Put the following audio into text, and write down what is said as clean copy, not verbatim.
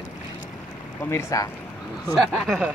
Pemirsa.